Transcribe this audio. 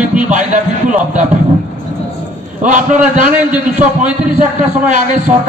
People, by the people, of the people. তো আপনারা জানেন যে 235 একটা সময় আগে সরকার।